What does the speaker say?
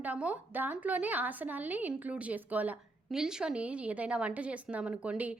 ఉంటామో దాంట్లోనే ఆసనాల్ని ఇంక్లూడ్ చేసుకోవాలి. నిల్చొని ఏదైనా వంట చేస్తున్నాం అనుకోండి.